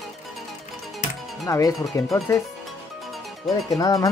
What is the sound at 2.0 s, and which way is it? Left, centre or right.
Speech, centre.